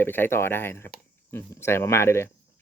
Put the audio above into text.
ไปใช้ต่อได้นะครับใส่มาม่าได้เลย